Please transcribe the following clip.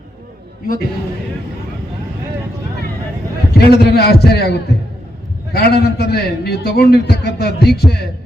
ಇವತ್ತು ಕೇಳಿದ್ರೇನೆ ಆಶ್ಚರ್ಯ ಆಗುತ್ತೆ. ಕಾರಣ ಏನಂತಂದ್ರೆ, ನೀವು ತಗೊಂಡಿರ್ತಕ್ಕಂಥ ದೀಕ್ಷೆ.